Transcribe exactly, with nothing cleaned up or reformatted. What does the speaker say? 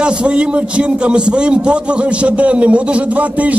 Своїми вчинками, своїм подвигом щоденним, от уже два тижні.